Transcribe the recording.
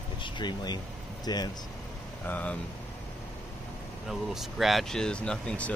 Extremely dense. No little scratches, nothing so